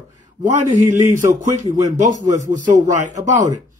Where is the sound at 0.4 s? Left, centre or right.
Right.